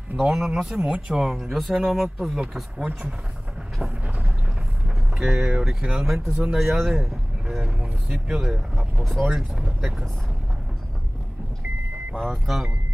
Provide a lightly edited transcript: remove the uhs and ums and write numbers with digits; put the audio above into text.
No sé mucho. Yo sé nada más pues lo que escucho. Que originalmente son de allá del municipio de Apozol, Zacatecas. Para acá, güey.